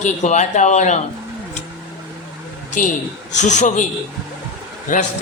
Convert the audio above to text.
વાતાવરણથી સુશોભિત રસ્તા.